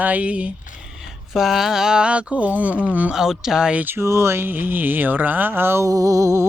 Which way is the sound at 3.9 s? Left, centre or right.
Right.